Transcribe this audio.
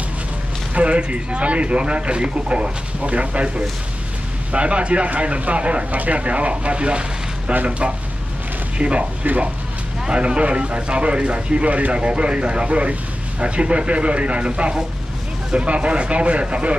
特一字是啥物意思？我们家己去 Google 啊，我袂晓解说。来，肉鸡仔开200块来，甲饼饼好无？肉鸡仔来200，七无，四无，来2尾予你，来3尾予你，来4尾予你，来5尾予你，来6尾予你，来7尾8尾予你，来200块，200块来9尾来10尾。